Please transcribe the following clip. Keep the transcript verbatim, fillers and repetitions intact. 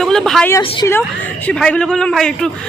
ওগুলো ভাই আসছিল, সে ভাইগুলো বললাম, ভাই একটু।